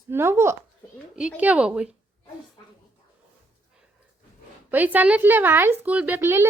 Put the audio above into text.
નવો ઈ કેવો હોય? પૈસા નથી લેવા, હાલ સ્કૂલ બેગ લઈ લે.